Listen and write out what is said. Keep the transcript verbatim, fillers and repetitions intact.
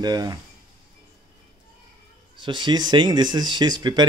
Uh, so she is saying this is she is preparing.